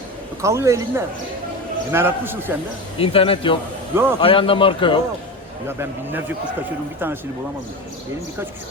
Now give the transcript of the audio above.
Kalıyor elinde. Meraklısın sen de. İnternet yok. Yok. Ayağında marka yok. Ya ben binlerce kuş kaçırdım, bir tanesini bulamadım. Benim birkaç kuş.